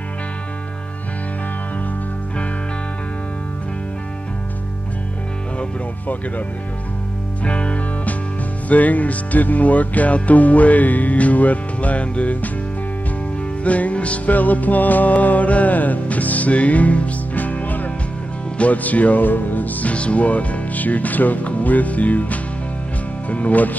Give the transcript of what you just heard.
I hope we don't fuck it up. Here goes. Things didn't work out the way you had planned it. Things fell apart at the seams. What's yours is what you took with you, and what